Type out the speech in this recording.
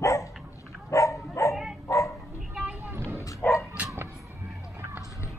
Hindi kaya.